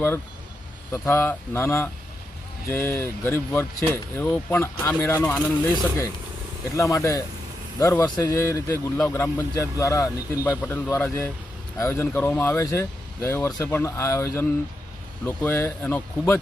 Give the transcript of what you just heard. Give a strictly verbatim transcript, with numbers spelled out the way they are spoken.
વર્ગ તથા નાના જે ગરીબ વર્ગ છે એઓ પણ આ મેળાનો આનંદ લઈ શકે એટલા માટે દર વર્ષે જે રીતે ગુંદલાવ ગ્રામ પંચાયત દ્વારા નીતિનભાઈ પટેલ દ્વારા જે આયોજન કરવામાં આવે છે, ગયા વર્ષે પણ આ આયોજન લોકોએ એનો ખૂબ જ.